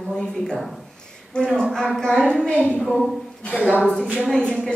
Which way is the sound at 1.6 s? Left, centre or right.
Centre.